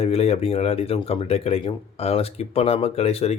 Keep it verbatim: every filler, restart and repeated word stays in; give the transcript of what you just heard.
விலை அப்படிங்கிற எல்லா டீட்டெயிலும் கம்ப்ளீட்டாக கிடைக்கும். அதனால் ஸ்கிப் பண்ணாமல் கடைசி வரைக்கும்.